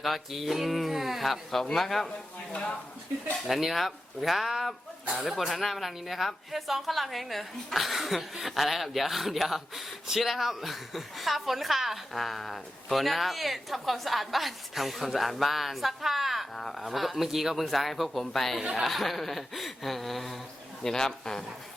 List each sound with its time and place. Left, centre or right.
0.0 s a woman's voice: centre
2.5 s speech: left
3.4 s a woman's voice: centre